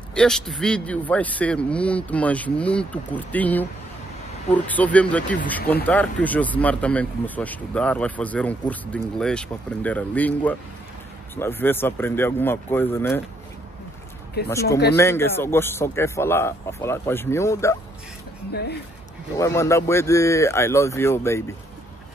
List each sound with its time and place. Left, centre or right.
0.1 s speech: centre
14.5 s speech: centre
18.5 s speech: left
19.3 s speech: centre